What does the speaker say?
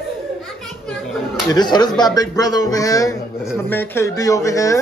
Yeah, this is my big brother over here. This is my man KD over here.